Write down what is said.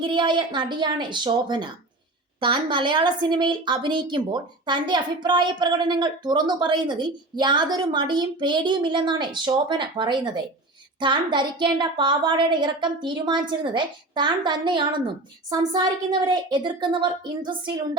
പ്രിയങ്കരിയായ നടിയാണ് ശോഭന. താൻ മലയാള സിനിമയിൽ അഭിനയിക്കുമ്പോൾ തന്റെ അഭിപ്രായ പ്രകടനങ്ങൾ തുറന്നു പറയുന്നതിൽ യാതൊരു മടിയും പേടിയുമില്ലെന്നാണ് ശോഭന പറയുന്നത്. താൻ ധരിക്കേണ്ട പാവാടയുടെ ഇറക്കം തീരുമാനിച്ചിരുന്നത് താൻ തന്നെയാണെന്നും സംസാരിക്കുന്നവരെ എതിർക്കുന്നവർ ഇൻഡസ്ട്രിയിൽ.